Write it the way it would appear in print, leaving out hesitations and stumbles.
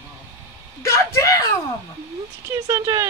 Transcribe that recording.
God damn! She keeps on trying.